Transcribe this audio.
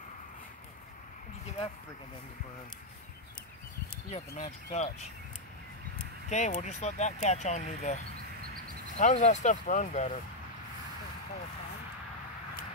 How'd you get that freaking thing to burn? You got the magic touch. Okay, we'll just let that catch on to the... How does that stuff burn better?